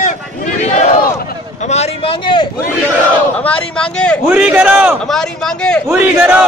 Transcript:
हमारी मांगे पूरी करो, हमारी मांगे पूरी करो, हमारी मांगे पूरी करो।